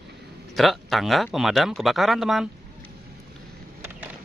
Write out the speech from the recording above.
Truk tangga pemadam kebakaran, teman.